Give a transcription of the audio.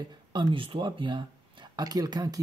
Amuse-toi bien. À quelqu'un qui